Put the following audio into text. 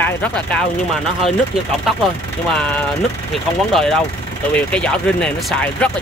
Rất là cao nhưng mà nó hơi nứt như cọng tóc thôi, nhưng mà nứt thì không vấn đề đâu, tại vì cái vỏ rin này nó xài rất là.